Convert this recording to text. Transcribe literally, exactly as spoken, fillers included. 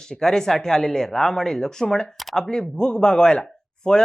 शिकारीसाठी आलेले राम आणि लक्ष्मण आपली भूक भागवायला फळं.